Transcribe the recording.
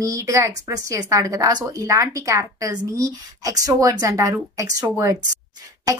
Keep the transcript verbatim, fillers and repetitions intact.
Neat గా express చేస్తాడు కదా. సో ఇలాంటి క్యారెక్టర్స్ ని ఎక్స్ట్రోవర్ట్స్ అంటారు, ఎక్స్ట్రోవర్ట్స్.